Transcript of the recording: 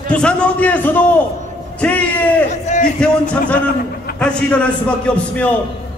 부산 어디에서도 제2의 이태원 참사는 다시 일어날 수밖에 없으며.